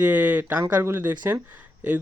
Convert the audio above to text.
যে ট্যাঙ্কারগুলি দেখছেন।